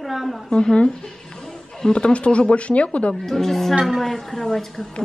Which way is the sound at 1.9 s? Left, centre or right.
Left.